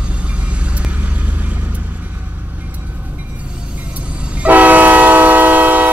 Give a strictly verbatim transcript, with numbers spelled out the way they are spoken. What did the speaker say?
(no speech)